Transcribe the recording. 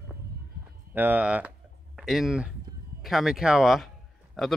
In Kamikawa. At the